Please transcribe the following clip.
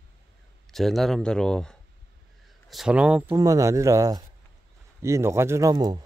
제 나름대로 소나무뿐만 아니라 이 노간주나무,